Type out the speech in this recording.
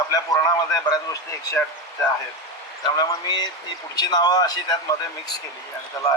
आपल्या पुराणामध्ये बऱ्याच गोष्टी 108च्या आहेत, त्यामुळे मग मी ती पुढची नावं अशी त्यात मध्ये मिक्स केली आणि त्याला.